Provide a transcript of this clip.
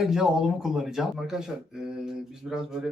Önce oğlumu kullanacağım. Arkadaşlar biz biraz böyle